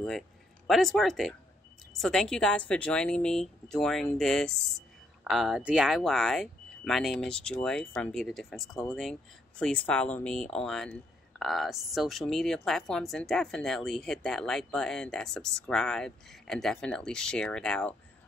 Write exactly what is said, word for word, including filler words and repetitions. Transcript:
It, but it's worth it. So thank you guys for joining me during this uh, D I Y. My name is Joy from Be The Difference Clothing. Please follow me on uh, social media platforms and definitely hit that like button, that subscribe, and definitely share it out.